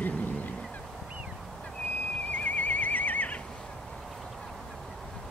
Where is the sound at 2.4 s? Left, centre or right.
Left.